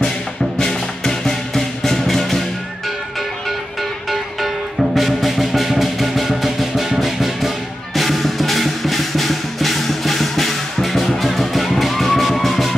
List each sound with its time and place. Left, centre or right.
0.6 s music: centre
4.9 s music: centre